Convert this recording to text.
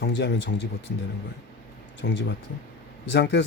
정지하면 정지 버튼 되는 거예요. 정지 버튼. 이 상태에서.